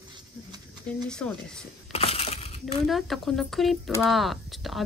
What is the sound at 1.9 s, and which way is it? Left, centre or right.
Crushing, centre.